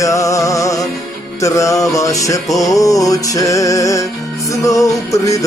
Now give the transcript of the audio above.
Трава шепоче, знов прийде.